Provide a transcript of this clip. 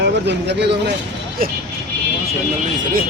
আবার জমি থাকলে।